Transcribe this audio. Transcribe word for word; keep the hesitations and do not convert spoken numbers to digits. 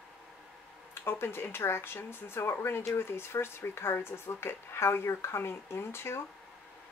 Open to interactions. And so what we're gonna do with these first three cards is look at how you're coming into